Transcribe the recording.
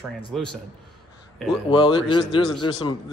Translucent. Well, there's some.